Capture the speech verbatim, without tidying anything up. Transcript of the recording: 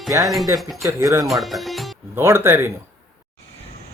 PAN India picture heroine ಮಾಡ್ತಾರೆ, ನೋಡ್ತಾ ಇರಿ ನೀವು.